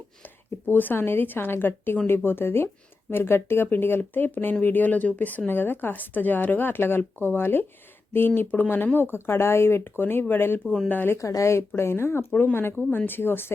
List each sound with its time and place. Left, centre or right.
0.7 s speech: left
11.2 s speech: left
11.8 s speech: left
12.3 s speech: left
13.1 s speech: left